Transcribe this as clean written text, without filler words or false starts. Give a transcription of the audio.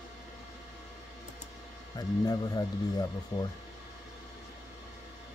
I've never had to do that before.